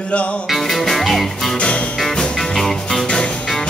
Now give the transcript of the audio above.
It all.